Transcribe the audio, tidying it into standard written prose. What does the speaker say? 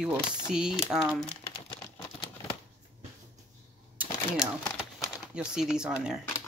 You will see, you know, you'll see these on there.